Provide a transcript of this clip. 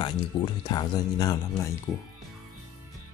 Lại như cũ thôi, tháo ra như nào lắp lại như cũ.